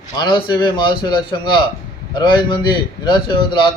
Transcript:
మానవ సేవే మాధవ సేవ లక్ష్యంగా 65 మంది నిరాశ్రయుల.